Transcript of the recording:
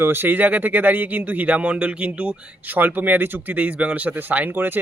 তো সেই জায়গা থেকে দাঁড়িয়ে কিন্তু হীরা মণ্ডল কিন্তু স্বল্পমেয়াদী চুক্তিতে ইস্ট বেঙ্গলের সাথে সাইন করেছে।